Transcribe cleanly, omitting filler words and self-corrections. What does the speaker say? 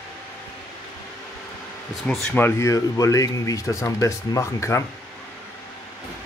Jetzt muss ich mal hier überlegen, wie ich das am besten machen kann.